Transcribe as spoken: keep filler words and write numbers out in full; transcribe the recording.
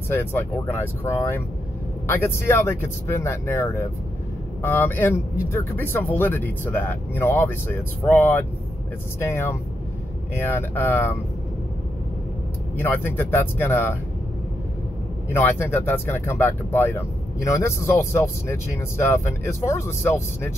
Say it's like organized crime. I could see how they could spin that narrative. Um, and there could be some validity to that. You know, obviously it's fraud, it's a scam. And, um, you know, I think that that's gonna, you know, I think that that's gonna come back to bite them. You know, and this is all self-snitching and stuff. And as far as the self-snitching,